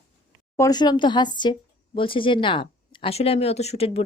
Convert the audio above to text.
পরশুরাম তো হাসছে, বলছে যে না, আসলে আমি অত সুটেড।